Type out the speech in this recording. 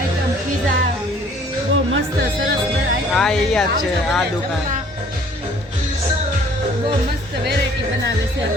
Item, pizza બહુ મસ્ત સરસ. આ અહીંયા જ છે, આ દુકાન. બહુ મસ્ત વેરાયટી બનાવે છે.